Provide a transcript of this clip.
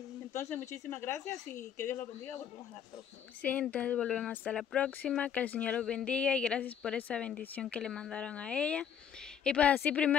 Entonces, muchísimas gracias y que Dios los bendiga. Volvemos a la próxima. Sí, entonces volvemos hasta la próxima. Que el Señor los bendiga y gracias por esa bendición que le mandaron a ella. Y pues así primero.